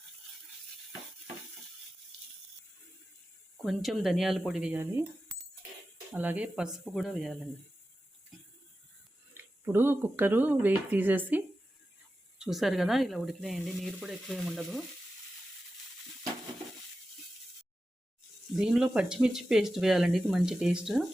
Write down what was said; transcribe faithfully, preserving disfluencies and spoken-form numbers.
కొంచెం ధనియాల పొడి వేయాలి, అలాగే పసుపు కూడా వేయాలండి. ఇప్పుడు కుక్కరు వెయిట్ తీసేసి చూసారు కదా, ఇలా ఉడికినాయండి. నీరు కూడా ఎక్కువ ఏమి ఉండదు. దీనిలో పచ్చిమిర్చి పేస్ట్ వేయాలండి, ఇది మంచి టేస్ట్.